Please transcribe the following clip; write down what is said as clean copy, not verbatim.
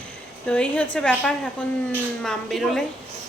তো এই হচ্ছে ব্যাপার। এখন মাম বেরোলে।